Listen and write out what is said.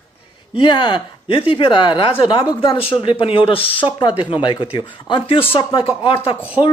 यहाँ यति बेला राजा नाबूकदनेस्सरले पनि एउटा सपना देख्नु भएको थियो। अनि त्यो सपनाको अर्थ खोल्नु।